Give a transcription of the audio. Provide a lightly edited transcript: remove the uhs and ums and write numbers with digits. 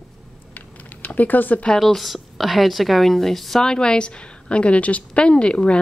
Because the petals heads are going this sideways, I'm going to just bend it round.